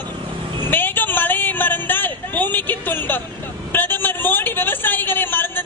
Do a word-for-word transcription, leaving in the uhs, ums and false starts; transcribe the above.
மேகம் மழையை மறந்தால் பூமிக்கு துன்பம். பிரதமர் மோடி விவசாயிகளை மறந்தது.